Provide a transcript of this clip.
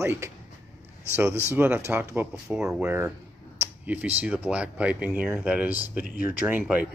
Like. So this is what I've talked about before, where if you see the black piping here, that is your drain pipe.